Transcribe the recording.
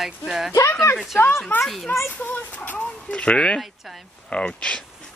Like the temperature is in teens. Really? Nighttime. Ouch.